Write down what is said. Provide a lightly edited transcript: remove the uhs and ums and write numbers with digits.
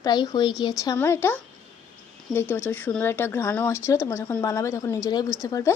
প্রায় হয়ে গিয়েছে আমার এটা। দেখতে পাচ্ছ সুন্দর একটা ঘ্রাণও আসছিলো, তোমরা যখন বানাবে তখন নিজেরাই বুঝতে পারবে।